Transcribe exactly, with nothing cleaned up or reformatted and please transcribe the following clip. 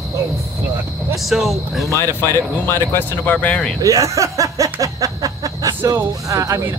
Oh fuck. So Who am I to fight it? Who am I to question a barbarian? Yeah. So uh, I mean,